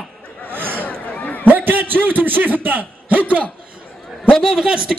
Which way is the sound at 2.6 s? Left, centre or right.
Right.